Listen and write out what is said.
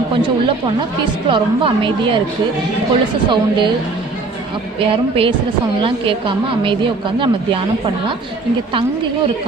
கொஞ்சம் உள்ளே போனால் பீஸ்ஃபுல்லாக ரொம்ப அமைதியாக இருக்குது. கொலுசு சவுண்டு, யாரும் பேசுகிற சவுண்ட்லாம் கேட்காம அமைதியாக உட்காந்து நம்ம தியானம் பண்ணலாம். இங்கே தங்கியும் இருக்காங்க.